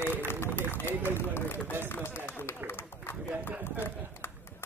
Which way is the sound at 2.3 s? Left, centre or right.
Left.